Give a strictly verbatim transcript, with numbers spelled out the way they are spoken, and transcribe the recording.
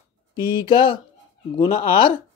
P का गुना are.